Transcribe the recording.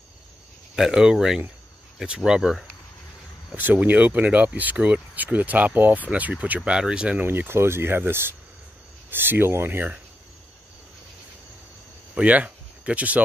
That O-ring, it's rubber. So when you open it up, you screw the top off, and that's where you put your batteries in. And when you close it, you have this seal on here. But yeah, get yourself.